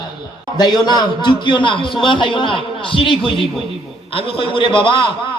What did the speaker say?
যাইও না, ঝুঁকিও না, সুমা খাইও না, শিরিক হয়ে যাব। আমি কই মুরে বাবা।